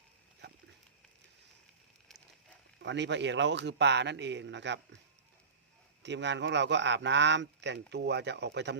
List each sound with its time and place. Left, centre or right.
2.8 s a man's voice: right
6.0 s a man's voice: right